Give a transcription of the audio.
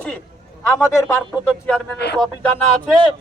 আমাদের ভারপ্রাপ্ত চেয়ারম্যানের সবই জানা আছে।